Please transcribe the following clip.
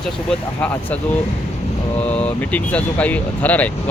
सोबत हा आजचा जो मीटिंगचा जो काही थरार आहे तो.